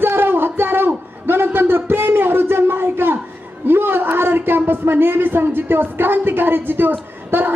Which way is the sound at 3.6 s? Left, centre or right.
Right.